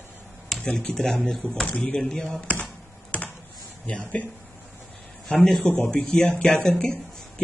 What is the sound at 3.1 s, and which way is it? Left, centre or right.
Computer keyboard, left.